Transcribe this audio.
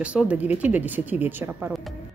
Часов до 9, до 10 вечера порой.